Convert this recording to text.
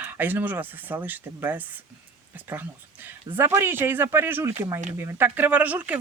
А я ж не можу вас залишити без прогнозу. Запоріжжя і Запоріжульки, мої любимі. Так, криворожульки.